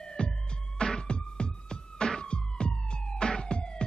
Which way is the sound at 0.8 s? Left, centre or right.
Centre.